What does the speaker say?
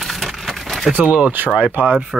It's a little tripod for